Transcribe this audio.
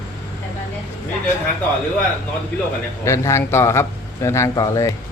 แต่ตอนนี้ นี่เดินทางต่อหรือว่านอนที่พิโลกกันเนี่ย เดินทางต่อครับ เดินทางต่อเลย